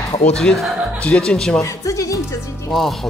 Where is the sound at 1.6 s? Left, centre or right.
Left.